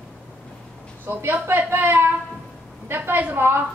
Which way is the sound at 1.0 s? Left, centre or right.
Right.